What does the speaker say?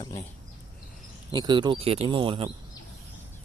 นี่คือลูกเขียดอีโม่นะครับ